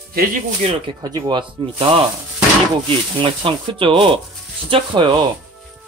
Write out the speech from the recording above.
돼지고기를 이렇게 가지고 왔습니다. 돼지고기 정말 참 크죠? 진짜 커요.